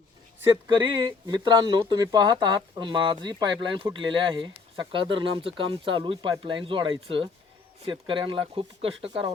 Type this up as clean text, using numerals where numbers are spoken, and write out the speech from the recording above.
शेतकरी मित्रांनो, तुम्ही पाहत आहात माझी पाईपलाईन फुटलेली आहे. सकाळ धरणं आमचं काम चालू आहे पाईपलाईन जोडायचं. शेतकऱ्यांना खूप कष्ट करावं.